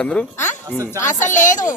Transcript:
మీరు? అసలు లేదు.